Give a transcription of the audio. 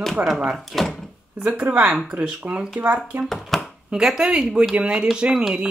Пароварки. Закрываем крышку мультиварки. Готовить будем на режиме.